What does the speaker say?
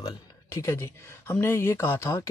ठीक है जी। हमने ये कहा था कि।